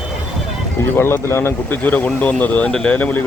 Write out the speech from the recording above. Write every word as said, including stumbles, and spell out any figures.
ഈ വള്ളത്തിലാണ് കുട്ടിച്ചൂര കൊണ്ടുവന്നത്. അതിന്റെ ലേലം വിളി.